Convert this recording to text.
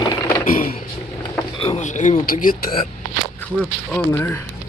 I was able to get that clipped on there.